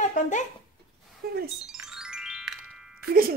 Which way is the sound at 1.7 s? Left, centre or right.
Centre.